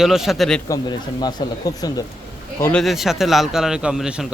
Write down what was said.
ইয়েলোর সাথে red combination, মাশাআল্লাহ খুব সুন্দর। হলুদের সাথে লাল কালারের কম্বিনেশন।